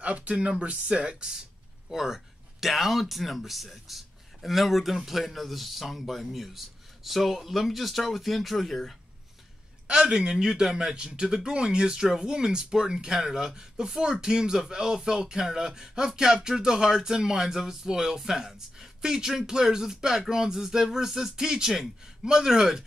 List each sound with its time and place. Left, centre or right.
0.0 s speech: right; by 8.9 s centre
9.8 s speech: right